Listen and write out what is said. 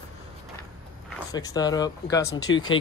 Fix that up. Got some 2K